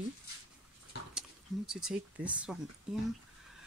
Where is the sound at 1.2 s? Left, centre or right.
Centre.